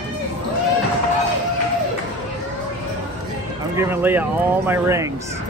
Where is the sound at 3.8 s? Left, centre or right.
Centre.